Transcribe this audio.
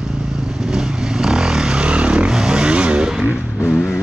(no speech)